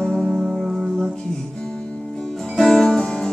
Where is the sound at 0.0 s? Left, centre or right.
Centre.